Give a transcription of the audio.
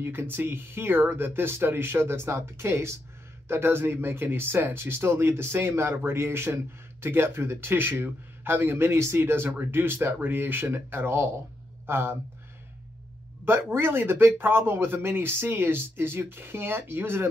You can see here that this study showed that's not the case. That doesn't even make any sense. You still need the same amount of radiation to get through the tissue. Having a miniC doesn't reduce that radiation at all. But really the big problem with a miniC is you can't use it in